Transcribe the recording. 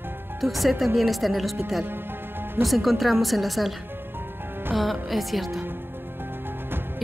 Tuğçe también está en el hospital. Nos encontramos en la sala. Ah, es cierto.